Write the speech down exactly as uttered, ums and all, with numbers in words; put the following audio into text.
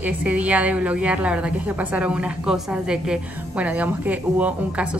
Ese día de bloguear, la verdad que es que pasaron unas cosas de que, bueno, digamos que hubo un caso.